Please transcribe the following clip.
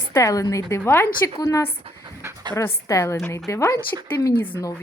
Розстелений диванчик у нас. Розстелений диванчик, ти мені знов.